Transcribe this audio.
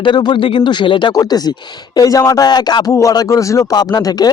এটার উপর দিয়ে কিন্তু সেলাইটা করতেছি। এই জামাটা এক আপু অর্ডার করেছিল পাবনা থেকে।